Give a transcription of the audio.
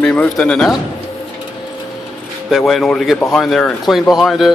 Be moved in and out. That way, in order to get behind there and clean behind it,